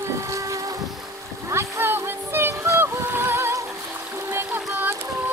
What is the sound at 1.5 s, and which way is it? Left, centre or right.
Music, right.